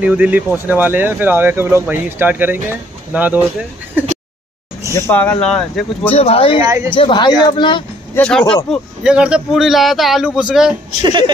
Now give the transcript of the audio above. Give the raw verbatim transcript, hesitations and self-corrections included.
New Delhi पहुंचने वाले हैं, फिर आगे के व्लॉग वहीं स्टार्ट करेंगे नहा धो के। ये पागल ना है, ये कुछ बोलना भाई, ये भाई अपना ये घर से ये घर से पूरी लाया था, आलू घुस गए।